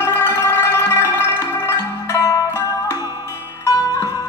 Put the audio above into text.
(no speech)